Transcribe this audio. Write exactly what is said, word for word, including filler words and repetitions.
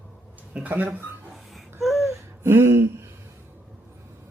카메라 봐. 음.